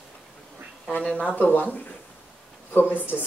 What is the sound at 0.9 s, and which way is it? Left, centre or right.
Speech, left.